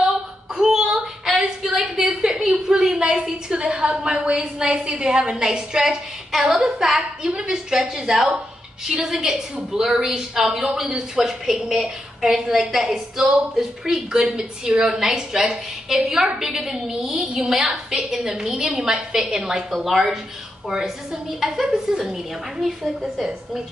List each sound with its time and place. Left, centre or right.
0.6 s child singing: centre
1.4 s a sound: centre
3.8 s a woman's voice: centre